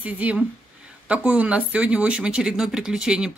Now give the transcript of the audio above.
Сидим. Такое у нас сегодня, в общем, очередное приключение.